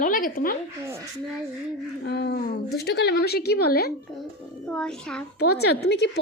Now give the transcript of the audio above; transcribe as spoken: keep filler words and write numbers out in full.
ভালো লাগে তোমার? ও, দুষ্ট করলে মানুষে কি বলে? পচা। তুমি কি?